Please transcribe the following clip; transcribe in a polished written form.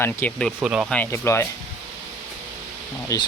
เก็บดูดฝุ่นออกให้เรียบร้อย